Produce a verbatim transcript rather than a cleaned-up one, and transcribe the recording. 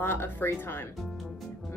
Lot of free time.